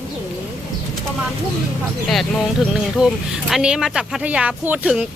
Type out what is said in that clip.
ถึงประมาณทุ่มหนึ่งค่ะพี่ 8 โมงถึง1 ทุ่ม อันนี้มาจากพัทยาพูดถึง